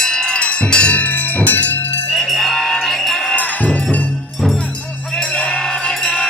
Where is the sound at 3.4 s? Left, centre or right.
Left.